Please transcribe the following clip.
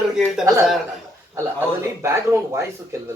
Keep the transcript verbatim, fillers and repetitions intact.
ಅಲ್ಲ ಹೇಳ್ತಾನೆ ಸರ್. ಅಲ್ಲ, ಅಲ್ಲ, ಅದರಲ್ಲಿ ಬ್ಯಾಕ್ ಗ್ರೌಂಡ್ ವಾಯ್ಸ್ ಕೆಲವೆಲ್ಲ.